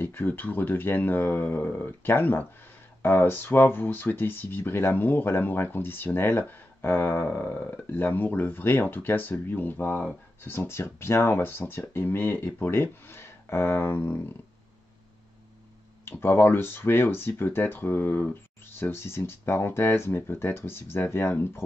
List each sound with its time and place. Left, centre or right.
0.0 s speech: left
16.1 s speech: left